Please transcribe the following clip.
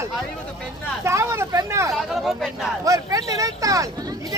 அழிவது பெண்ணால், சாவது பெண்ணால், சகலமும் பெண்ணால். ஒரு பெண் நினைத்தால்.